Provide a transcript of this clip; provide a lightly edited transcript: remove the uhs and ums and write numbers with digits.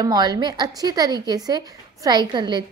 Oil में अच्छी तरीके से फ्राई कर लेती।